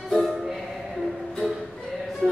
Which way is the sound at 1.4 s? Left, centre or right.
Right.